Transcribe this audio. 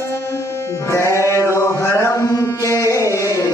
दैरो हरम के।